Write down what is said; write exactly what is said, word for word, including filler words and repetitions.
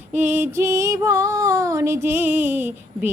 এ জীবন যে।